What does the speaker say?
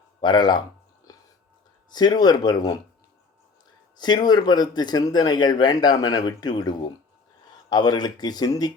வரலாம். சிறுவர் பருவம். சிறுவர் பருவத்து சிந்தனைகள் வேண்டாம் என விட்டு விடுவோம். அவர்களுக்கு சிந்திக்க.